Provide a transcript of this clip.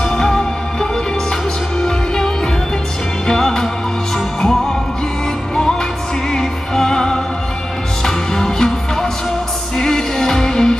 古典小說裏優雅的情感，誰狂熱會自焚？誰又要火速使地？